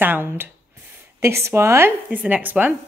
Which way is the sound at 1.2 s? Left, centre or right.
Right.